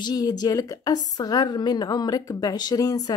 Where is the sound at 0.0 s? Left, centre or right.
Left.